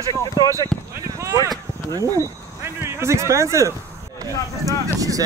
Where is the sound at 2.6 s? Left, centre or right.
Right.